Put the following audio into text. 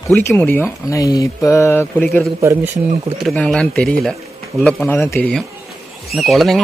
குளிக்க முடியும். ஆனால் இப்போ குளிக்கிறதுக்கு பர்மிஷன் கொடுத்துருக்காங்களான்னு தெரியல, உள்ளே போனால் தான் தெரியும். ஆனால் குழந்தைங்களும்.